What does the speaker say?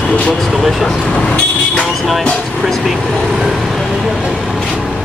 It looks delicious. It smells nice. It's crispy.